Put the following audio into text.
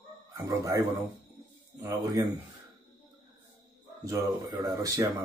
हाम्रो भाइ भनौँ, उर्गेन, जो एउटा रसियामा।